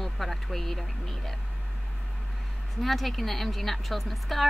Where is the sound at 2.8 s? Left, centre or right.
Centre.